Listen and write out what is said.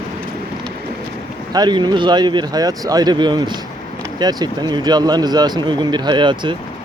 Her günümüz ayrı bir hayat, ayrı bir ömür. Gerçekten Yüce Allah'ın rızasına uygun bir hayatı.